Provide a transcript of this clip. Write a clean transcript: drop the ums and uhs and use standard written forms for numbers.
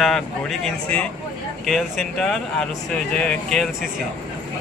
ঘড়ি কিনছি KL centre আর হচ্ছে ওই যে কেএলসিসি।